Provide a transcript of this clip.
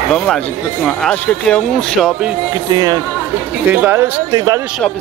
Vamos lá, gente, continuar. Acho que aqui é um shopping que tem vários shoppings.